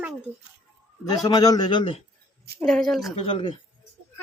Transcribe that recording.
দে সময় জল দে, জল দে। ধরো জল। মুখে জল দে।